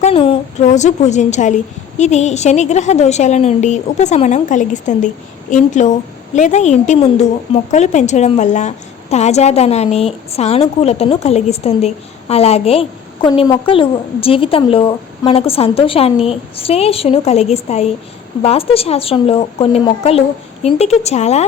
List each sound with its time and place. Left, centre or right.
0.0 s a woman's voice: left